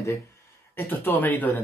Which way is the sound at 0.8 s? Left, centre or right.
Left.